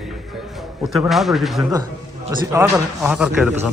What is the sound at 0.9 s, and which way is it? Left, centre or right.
Speech, centre.